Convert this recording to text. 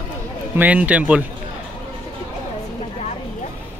Main temple.